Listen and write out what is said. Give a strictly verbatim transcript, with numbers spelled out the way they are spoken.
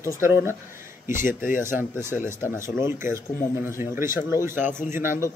Testosterona y siete días antes el estanozolol, que es como me lo enseñó el Richard Lowe y estaba funcionando.